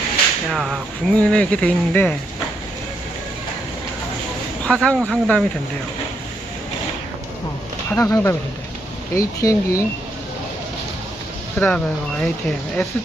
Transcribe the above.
야, 국민은행 이렇게 돼 있는데 화상 상담이 된대요. 화상 상담이 된대. ATM기, 그 다음에 ATM,